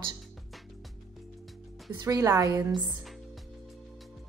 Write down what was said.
The Three Lions.